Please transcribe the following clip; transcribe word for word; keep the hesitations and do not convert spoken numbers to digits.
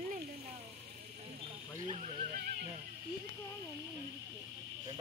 பையன்.